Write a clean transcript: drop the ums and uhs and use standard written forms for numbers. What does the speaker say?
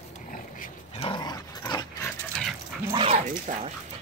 Hey, Tosh.